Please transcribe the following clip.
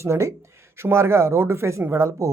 వచ్చిందండి. సుమారుగా road facing వెడల్పు.